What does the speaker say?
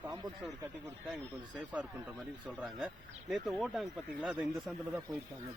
Compound சுவர் கட்டி கொடுத்தா எங்களுக்கு கொஞ்சம் சேஃபாக இருக்குன்ற மாதிரி சொல்கிறாங்க. நேற்று ஓட்டாங்க பார்த்தீங்களா, அது இந்த சந்தில் தான் போயிருக்காங்க.